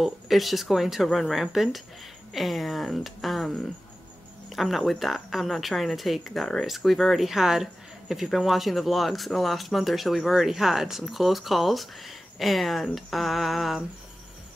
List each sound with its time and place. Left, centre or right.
0.0 s speech: centre